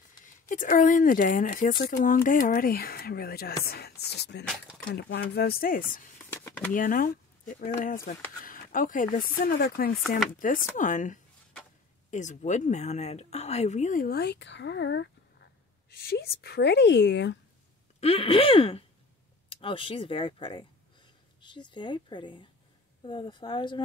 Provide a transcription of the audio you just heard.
It's early in the day and it feels like a long day already. It really does. It's just been kind of one of those days. You know, it really has been. Okay, this is another cling stamp. This one is wood mounted. Oh, I really like her. She's pretty. Oh, she's very pretty. She's very pretty. With all the flowers around.